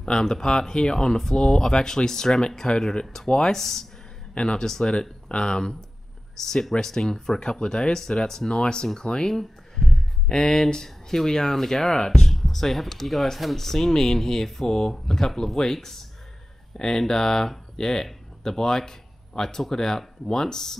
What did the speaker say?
The part here on the floor, I've actually ceramic coated it twice, and I've just let it sit resting for a couple of days, so that's nice and clean. And here we are in the garage. So you guys haven't seen me in here for a couple of weeks, and yeah, the bike, I took it out once.